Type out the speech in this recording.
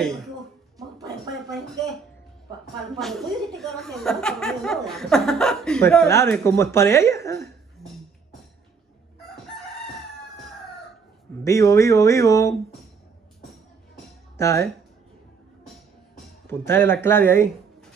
Para qué? Para lo tuyo sí te quedaron celoso, para mí no, ¿verdad? Pues claro, es como es para ella. Vivo, vivo, vivo. Está, ¿eh? Apuntarle la clave ahí.